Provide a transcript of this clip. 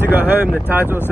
To go home, the tide's also